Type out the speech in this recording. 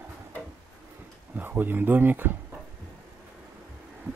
Заходим в домик.